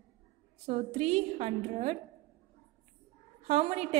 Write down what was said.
So 300. How many